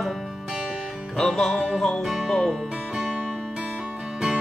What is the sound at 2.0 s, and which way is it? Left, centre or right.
Music, centre.